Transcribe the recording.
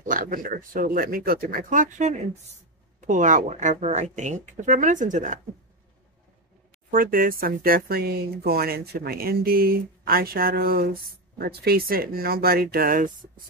Lavender. So let me go through my collection and pull out whatever I think is reminiscent to that. For this, I'm definitely going into my indie eyeshadows. Let's face it, nobody does.